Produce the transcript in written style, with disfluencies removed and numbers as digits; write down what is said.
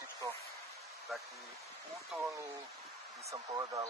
To taký útulný, by som povedal,